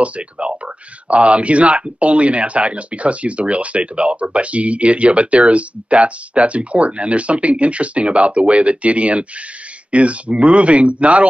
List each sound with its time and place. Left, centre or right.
0.0 s speech: right